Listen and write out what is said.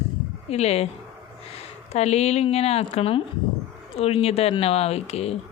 ഇല്ലേ? തലയിലിങ്ങനെ ആക്കണം, ഒഴിഞ്ഞു തരണ വാവയ്ക്ക്.